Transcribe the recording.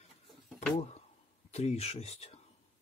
По 3,6.